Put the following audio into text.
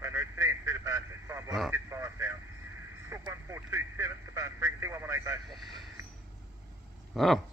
Oh.